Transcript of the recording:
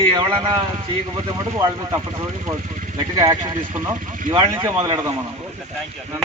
ఎవరైనా చేయకపోతే మటుకు వాళ్ళ మీద తప్పనిసరిగా గట్టిగా యాక్షన్ తీసుకుందాం. ఇవాళ నుంచే మొదలెడదాం మనం.